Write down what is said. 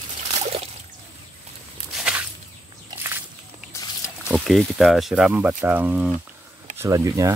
Oke, kita siram batang selanjutnya.